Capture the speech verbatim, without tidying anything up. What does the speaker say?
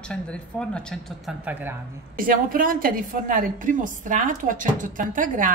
Accendere il forno a centottanta gradi. Siamo pronti ad infornare il primo strato a centottanta gradi.